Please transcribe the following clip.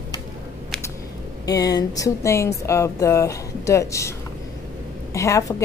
And 2 things of the Dutch half a